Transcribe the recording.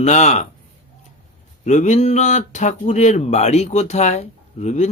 না। রবীন্দ্রনাথ ঠাকুরের বাড়ি কোথায়?